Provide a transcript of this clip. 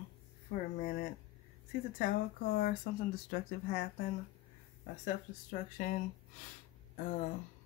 For a minute. See the Tower card? Something destructive happened. Self-destruction.